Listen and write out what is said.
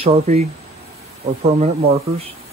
Sharpie or permanent markers.